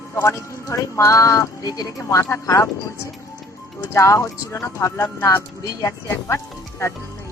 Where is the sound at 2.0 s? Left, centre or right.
Left.